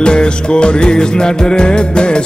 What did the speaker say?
Λες χωρίς να ντρέπεσαι.